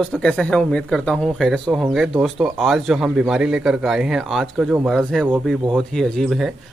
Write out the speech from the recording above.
दोस्तों कैसे हैं, उम्मीद करता हूँ खैरियत से होंगे। दोस्तों आज जो हम बीमारी लेकर के आए हैं, आज का जो मरज़ है वो भी बहुत ही अजीब है।